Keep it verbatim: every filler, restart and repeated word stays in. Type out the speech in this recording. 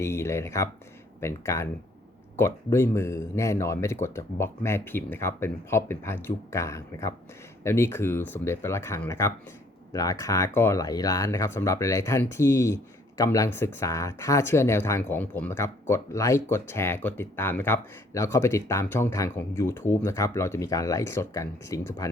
ดีเลยนะครับ เป็นการ กดด้วยมือแน่นอนไม่ได้กดจากบล็อกแม่พิมพ์นะครับ เป็นเพราะเป็นพระยุคกลางนะครับ แล้วนี่คือสมเด็จพระระฆังนะครับ ราคาก็หลายล้านนะครับสำหรับหลาย ๆ ท่านที่กำลังศึกษาถ้าเชื่อแนวทางของผมนะครับ กดไลค์กดแชร์กดติดตามนะครับ แล้วเข้าไปติดตามช่องทางของ YouTube นะครับ เราจะมีการไลฟ์สดกันสิงห์สุพรรณ